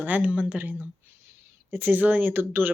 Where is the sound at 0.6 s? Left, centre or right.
Right.